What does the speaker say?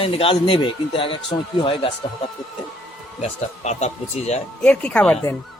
গাছ নেবে, কিন্তু এক এক সময় কি হয়, গাছটা হঠাৎ করতে গাছটা পাতা পচে যায়। এর কি খাবার দেন?